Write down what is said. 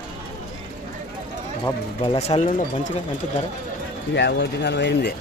బలశాలలో మంచిగా ఎంత ధర? 1.48.